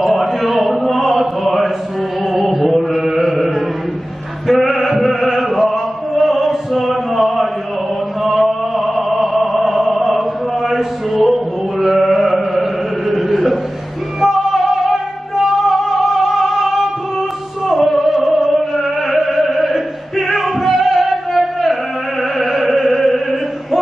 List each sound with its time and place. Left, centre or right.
0.1 s a sound: centre
2.4 s chant: centre
6.1 s music: centre
8.2 s chant: centre
12.4 s music: centre
13.1 s chant: centre
14.2 s music: centre
21.1 s a sound: centre
22.4 s music: centre